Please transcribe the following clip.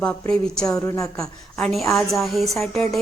बापरे, विचारू नका. आणि आज आहे सॅटर्डे.